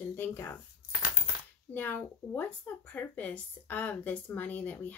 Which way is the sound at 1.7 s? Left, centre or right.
Left.